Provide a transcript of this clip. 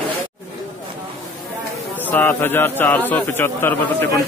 7,475 रुपये प्रति।